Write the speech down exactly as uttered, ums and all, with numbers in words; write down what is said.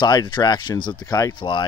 Side attractions that the kite fly.